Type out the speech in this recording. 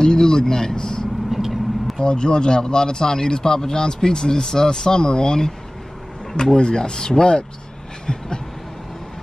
You do look nice. Thank you. Paul George will have a lot of time to eat his Papa John's pizza this summer, won't he? The boys got swept.